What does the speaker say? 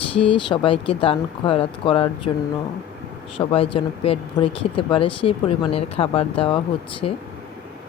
সবাইকে দান খয়রাত করার জন্য, সবাই যেন পেট ভরে খেতে পারে সেই পরিমাণের খাবার দেওয়া হচ্ছে।